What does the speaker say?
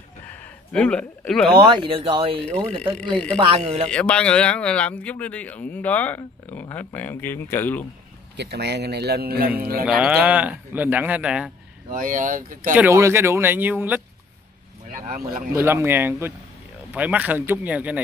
Đúng rồi, đúng rồi. Có gì được rồi, uống được tới ly tới ba người luôn. Ba người làm chút nữa đi, ừ, đó hết mẹ ông kia cũng cự luôn. Chịch mẹ người này lên lên lên đó, lên đẳng hết nè. Rồi cái rượu này nhiêu lít? 15 15 ngàn, có phải mắc hơn chút nha cái này.